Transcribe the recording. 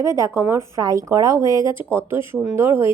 দেখো আমার ফ্রাই করাও হয়ে গেছে, কত সুন্দর হয়েছে।